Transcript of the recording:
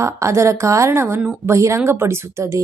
ಅದರ ಕಾರಣವನ್ನು ಬಹಿರಂಗಪಡಿಸುತ್ತದೆ.